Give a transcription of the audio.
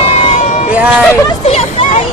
Say hi.